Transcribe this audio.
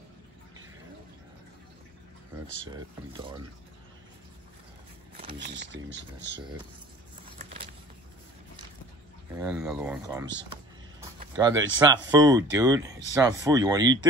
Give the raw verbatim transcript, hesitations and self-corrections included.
That's it. I'm done. Use these things and that's it. And another one comes. God, it's not food, dude. It's not food. You want to eat this?